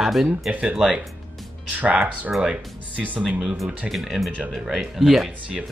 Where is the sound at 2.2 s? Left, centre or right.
Centre.